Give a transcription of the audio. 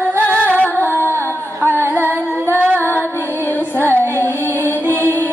Ala Nabi Sayyidina.